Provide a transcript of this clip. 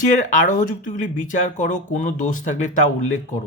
নিচের আরোহ যুক্তিগুলি বিচার করো, কোনো দোষ থাকলে তা উল্লেখ করো।